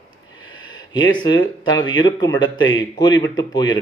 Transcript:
இயேசு தனது இருக்கும் இடத்தை கூறிவிட்டு போயிருக்கிறார்.